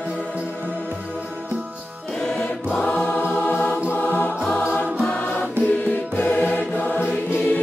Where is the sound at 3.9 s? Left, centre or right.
Left.